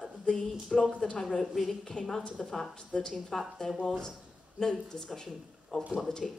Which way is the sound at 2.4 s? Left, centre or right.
Centre.